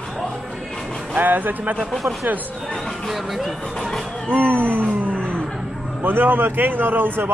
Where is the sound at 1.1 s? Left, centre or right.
Right.